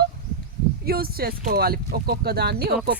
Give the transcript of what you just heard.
Use చేసుకోవాలి. ఒక్కొక్క దాన్ని ఒక్కొక్క.